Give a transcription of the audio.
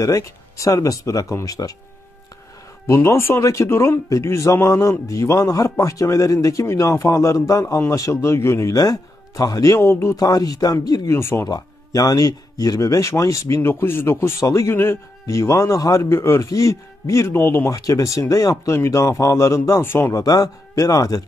Serbest bırakılmıştır. Bundan sonraki durum Bediüzzaman'ın Divan-ı Harp mahkemelerindeki müdafalarından anlaşıldığı yönüyle tahliye olduğu tarihten bir gün sonra, yani 25 Mayıs 1909 Salı günü Divan-ı Harbi Örfi bir nolu mahkemesinde yaptığı müdafalarından sonra da beraat etmiştir.